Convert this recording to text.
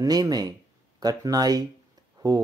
में कठिनाई हो।